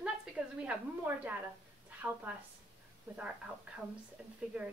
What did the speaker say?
And that's because we have more data to help us with our outcomes and figuring